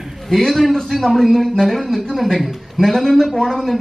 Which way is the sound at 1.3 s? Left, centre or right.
Centre.